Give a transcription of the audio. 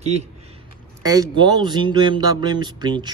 Aqui é igualzinho do MWM Sprint.